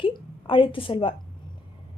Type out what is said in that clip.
அழைத்து செல்வார்.